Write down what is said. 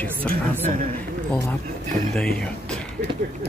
Сразу лапу подает.